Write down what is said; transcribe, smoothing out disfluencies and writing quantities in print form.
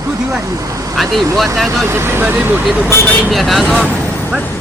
શું થયું આજે? આ તે હિમો અત્યારે તો કેટલી બધી મોટી દુકાન કરીને બેઠા છો. બસ.